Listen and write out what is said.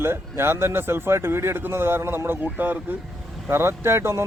ഞാൻ തന്നെ സെൽഫായിട്ട് വീഡിയോ എടുക്കുന്നത് കാരണം നമ്മുടെ കൂട്ടുകാർക്ക് കറക്റ്റായിട്ട്.